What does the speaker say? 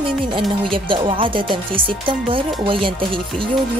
من أنه يبدأ عادة في سبتمبر وينتهي في يوليو.